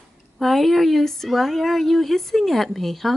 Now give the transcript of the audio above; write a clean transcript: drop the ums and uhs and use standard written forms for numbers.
Why are you hissing at me, huh?